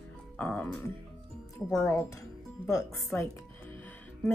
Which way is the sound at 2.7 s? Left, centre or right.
Left.